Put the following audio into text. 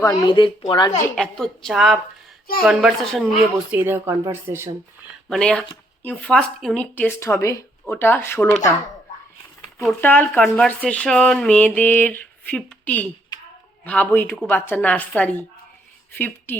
আর মেয়েদের পড়ার যে এত চাপ, কনভারসেশন নিয়ে বসছি, এই দেখো কনভারসেশন, মানে first unit test হবে ওটা 16টা, টোটাল কনভারসেশন মেয়েদের 50। ভাবো এইটুকু বাচ্চা নার্সারি 50।